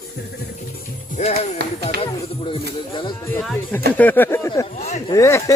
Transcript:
ए.